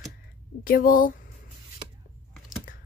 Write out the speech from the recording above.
Gible.